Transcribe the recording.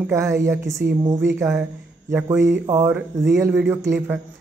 का है या किसी मूवी का है या कोई और real video clip है।